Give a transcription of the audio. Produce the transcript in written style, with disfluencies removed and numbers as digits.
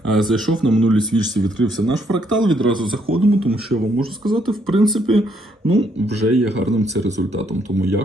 Зайшов на минулій свічці, відкрився наш фрактал, відразу заходимо, тому що я вам можу сказати, в принципі, ну, вже є гарним це результатом. Тому я.